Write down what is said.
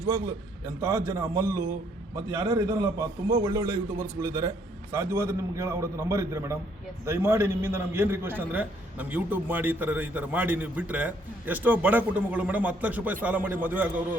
ನಿಜವಾಗ್ಲೂ ಎಂಥ ಜನ ಮಲ್ಲು ಮತ್ತು ಯಾರ್ಯಾರು ಇದಾರಲ್ಲಪ್ಪ, ತುಂಬ ಒಳ್ಳೆ ಒಳ್ಳೆ ಯೂಟ್ಯೂಬರ್ಸ್ಗಳಿದ್ದಾರೆ. ಸಾಧ್ಯವಾದ್ರೆ ನಿಮ್ಗೆ ಅವ್ರ ಹತ್ರ ನಂಬರ್ ಇದ್ದರೆ ಮೇಡಮ್, ದಯಮಾಡಿ ನಿಮ್ಮಿಂದ ನಮ್ಗೆ ಏನು ರಿಕ್ವೆಸ್ಟ್ ಅಂದರೆ, ನಮ್ಗೆ ಯೂಟ್ಯೂಬ್ ಮಾಡಿ ಈ ಥರ ಈ ಥರ ಮಾಡಿ ನೀವು ಬಿಟ್ಟರೆ ಎಷ್ಟೋ ಬಡ ಕುಟುಂಬಗಳು ಮೇಡಮ್, 10 ಲಕ್ಷ ರೂಪಾಯಿ ಸಾಲ ಮಾಡಿ ಮದುವೆ ಆಗೋರು.